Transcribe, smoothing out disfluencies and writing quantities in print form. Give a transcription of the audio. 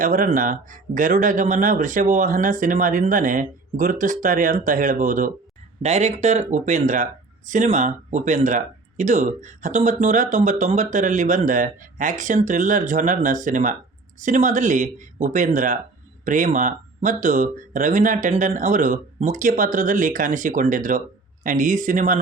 ಅವರನ್ನು ಗರುಡ ಗಮನ ವೃಷಭವಾಹನ ಸಿನಿಮಾದಿಂದನೇ ಗುರುತಿಸ್ತಾರೆ ಅಂತ ಹೇಳ್ಬೋದು. Director Upendra, cinema Upendra. ಇದು 1999ರಲ್ಲಿ ಬಂದ ಆ್ಯಕ್ಷನ್ ಥ್ರಿಲ್ಲರ್ ಜಾನರ್ನ ಸಿನಿಮಾ. ಸಿನಿಮಾದಲ್ಲಿ ಉಪೇಂದ್ರ, ಪ್ರೇಮ ಮತ್ತು ರವೀನಾ ಟಂಡನ್ ಅವರು ಮುಖ್ಯ ಪಾತ್ರದಲ್ಲಿ ಕಾಣಿಸಿಕೊಂಡಿದ್ದರು. ಆ್ಯಂಡ್ ಈ ಸಿನಿಮಾ.